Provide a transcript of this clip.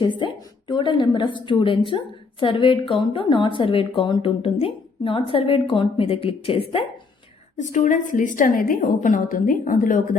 చేస్తే total number of students, surveyed count, not surveyed count ఉంటుంది. Not surveyed count మీద click చేస్తే students list అనేది ఓపెన్ అవుతుంది. అందులో ఒక